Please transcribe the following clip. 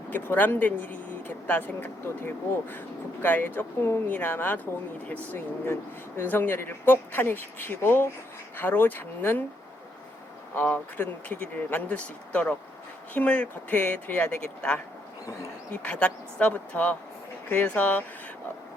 이렇게 보람된 일이겠다 생각도 되고 국가에 조금이나마 도움이 될 수 있는 윤석열이를 꼭 탄핵시키고 바로 잡는 그런 계기를 만들 수 있도록 힘을 보태드려야 되겠다. 이 바닥서부터. 그래서.